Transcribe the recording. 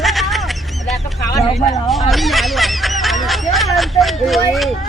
અરે આ તો ખાવા નહીં. આલુ, આલુ, આલુ. એ, એ.